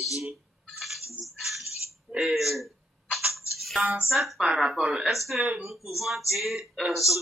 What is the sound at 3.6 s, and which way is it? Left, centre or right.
Music, centre.